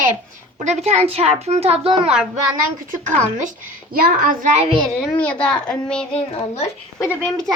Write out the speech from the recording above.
Burada bir tane çarpım tablom var. Bu benden küçük kalmış. Ya Azra'ya veririm ya da Ömer'in olur. Burada benim bir tane